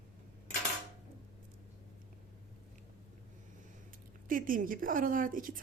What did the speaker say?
Dediğim gibi aralarda iki